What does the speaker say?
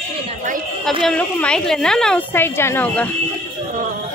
अभी हम लोग को माइक लेना ना, उस साइड जाना होगा।